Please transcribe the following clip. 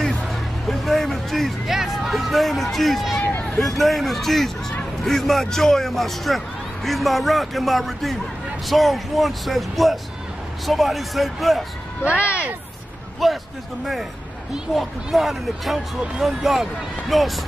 Jesus. His name is Jesus. Yes. His name is Jesus. His name is Jesus. He's my joy and my strength. He's my rock and my redeemer. Psalms 1 says blessed. Somebody say blessed. Blessed. Blessed is the man who walketh not in the counsel of the ungodly, nor